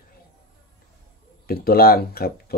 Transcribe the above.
เป็นตัวล่างครับ